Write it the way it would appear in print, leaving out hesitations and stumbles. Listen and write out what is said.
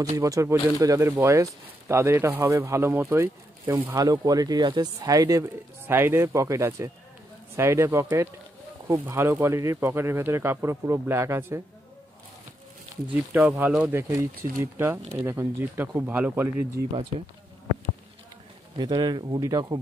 25 বছর পর্যন্ত যাদের বয়স তাদের এটা হবে ভালো মতোই এবং ভালো কোয়ালিটির আছে। সাইডে সাইডে পকেট আছে, সাইডে পকেট খুব ভালো কোয়ালিটির। পকেটের ভেতরে কাপড় পুরো ব্ল্যাক আছে। জিপটাও ভালো, দেখে দিচ্ছি জিপটা। এই দেখুন জিপটা খুব ভালো কোয়ালিটির জিপ আছে। ভেতরের হুডিটা খুব।